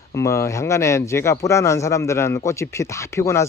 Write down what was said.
뭐 향간에 제가 불안한 사람들은 꽃이 다 피고 나서.